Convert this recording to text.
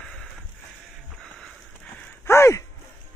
Hi!